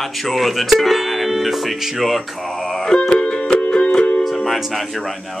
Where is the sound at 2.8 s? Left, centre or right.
Centre.